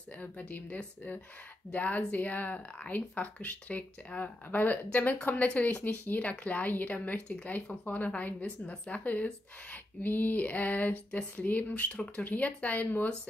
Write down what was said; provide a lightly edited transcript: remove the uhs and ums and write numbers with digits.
Bei dem das da sehr einfach gestrickt. Aber damit kommt natürlich nicht jeder klar. Jeder möchte gleich von vornherein wissen, was Sache ist, wie das Leben strukturiert sein muss.